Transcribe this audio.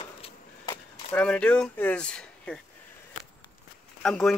What I'm going to do is, here, I'm going